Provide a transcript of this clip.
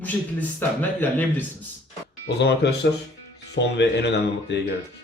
Bu şekilde sistemle ilerleyebilirsiniz. O zaman arkadaşlar, son ve en önemli maddeye geldik.